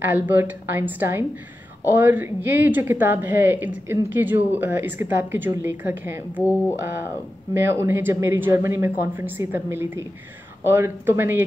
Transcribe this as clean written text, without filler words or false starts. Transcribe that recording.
Albert Einstein. और ये जो किताब है, इनके जो इस किताब के जो लेखक हैं वो मैं उन्हें जब मेरी जर्मनी में कॉन्फ्रेंस थी तब मिली थी, और तो मैंने ये।